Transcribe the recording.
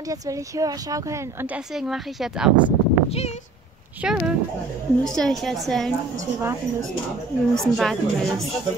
Und jetzt will ich höher schaukeln und deswegen mache ich jetzt aus. Tschüss. Tschüss. Ich müsste euch erzählen, dass wir warten müssen. Wir müssen warten, weil das